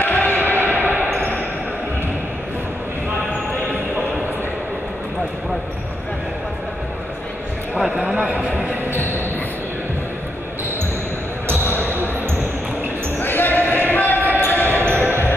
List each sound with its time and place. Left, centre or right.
0.0 s a sound: left
0.6 s basketball bounce: right
7.9 s a sound: centre
11.6 s basketball bounce: left
13.2 s basketball bounce: left
14.9 s basketball bounce: right